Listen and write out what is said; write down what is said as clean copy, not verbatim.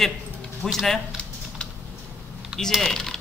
이제 보이시나요? 이제.